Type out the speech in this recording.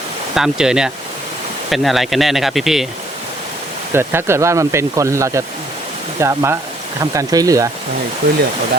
ตามเจอเนี่ย เป็นอะไรกันแน่นะครับพี่ๆถ้าเกิดว่ามันเป็นคนเราจะมาทำการช่วยเหลือ ใช่ช่วยเหลือเขาได้